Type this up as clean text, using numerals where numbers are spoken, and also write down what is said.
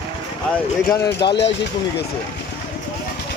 আর এখানে ডালে এসে কমে গেছে।